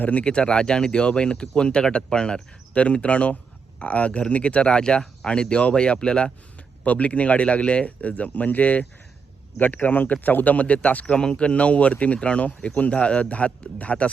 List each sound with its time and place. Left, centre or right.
0.0 s speech: left
0.3 s speech: left
6.8 s speech: left
11.0 s speech: left